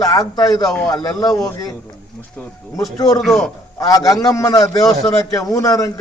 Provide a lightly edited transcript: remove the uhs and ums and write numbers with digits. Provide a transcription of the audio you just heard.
ಆಗ್ತಾ ಇದ್ದಾವೋ ಅಲ್ಲೆಲ್ಲ ಹೋಗಿ ಮುಷ್ಟೂರ್ದು ಆ ಗಂಗಮ್ಮನ ದೇವಸ್ಥಾನಕ್ಕೆ ಹೂವಿನ.